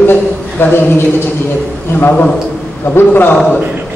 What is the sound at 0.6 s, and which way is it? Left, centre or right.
A man's voice, left.